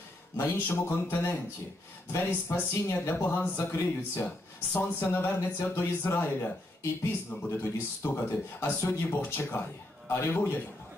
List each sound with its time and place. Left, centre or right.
0.4 s speech: left
6.8 s speech: left